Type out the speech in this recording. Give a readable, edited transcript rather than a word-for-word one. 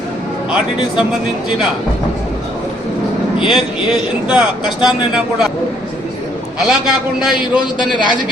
ఆర్టీడీకి సంబంధించిన ఏ ఏ ఎంత కష్టాన్నైనా కూడా, అలా కాకుండా ఈరోజు దాన్ని రాజకీయ.